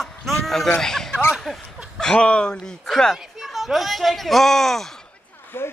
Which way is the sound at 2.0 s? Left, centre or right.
Centre.